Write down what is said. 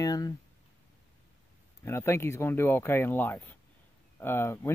And I think he's going to do okay in life. We